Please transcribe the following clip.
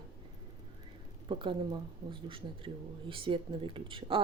Поки нема воздушної тривоги і світ не виключив. А.